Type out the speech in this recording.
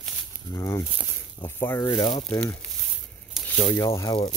I'll fire it up and show y'all how it